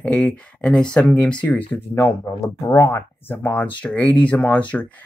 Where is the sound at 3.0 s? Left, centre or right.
Left.